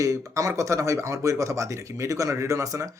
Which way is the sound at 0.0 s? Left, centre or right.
Right.